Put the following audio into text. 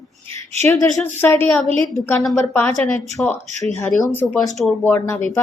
Shivdarshan society આવેલી દુકાન number 5 અને 6 શ્રી હરિઓમ સુપર સ્ટોર બોર્ડના વેપારી.